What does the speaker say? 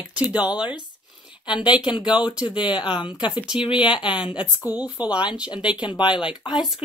$2, and they can go to the cafeteria and at school for lunch, and they can buy like ice cream.